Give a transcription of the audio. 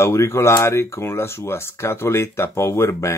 Auricolari con la sua scatoletta power bank.